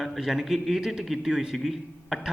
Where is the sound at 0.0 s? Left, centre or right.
Centre.